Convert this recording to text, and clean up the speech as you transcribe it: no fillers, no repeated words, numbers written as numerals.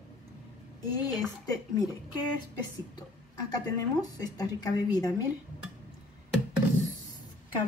Y este, mire, qué espesito. Acá tenemos esta rica bebida, mire.